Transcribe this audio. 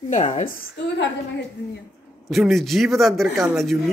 نائس۔ توں وی کھڑ جا، میں کھچ دیندی آ۔ جنی جیبھ دا اندر کر لے جنی۔